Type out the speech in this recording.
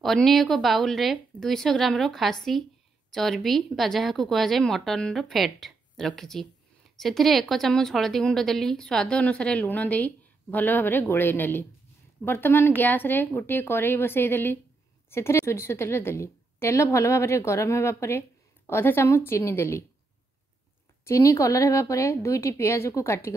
ଅନ୍ୟ ଏକ ବାଉଲରେ 200 ଗ୍ରାମର ଖାସି ଚର୍ବି ବା ଯାହାକୁ କୁହାଯାଏ ମଟନର ଫ୍ୟାଟ୍ ରଖିଛି। ସେଥିରେ 1 ଚାମଚ ହଳଦୀ ଗୁଣ୍ଡ ଦେଲି, ସ୍ୱାଦ ଅନୁସାରେ ଲୁଣ ଦେଇ ଭଲ ଭାବରେ ଗୋଳେଇ ନେଲି। ବର୍ତ୍ତମାନ ଗ୍ୟାସରେ ଗୋଟିଏ କରେଇ ବସେଇ ଦେଲି। ସେଥିରେ ସୋରିଷ ତେଲ ଦେଲି। ତେଲ ଭଲ ଭାବରେ ଗରମ ହେବା ପରେ ଅଧା ଚାମଚ ଚିନି ଦେଲି। ଚିନି କଲର୍ ହେବା ପରେ 2ଟି ପିଆଜକୁ କାଟି।